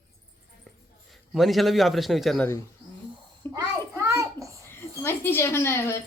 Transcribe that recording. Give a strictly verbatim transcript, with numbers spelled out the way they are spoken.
मनीषाला बी हा प्रश्न विचारणार आहे मी. मनीषा म्हणाय.